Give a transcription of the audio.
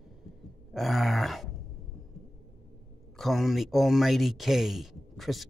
Call him the Almighty K, Chris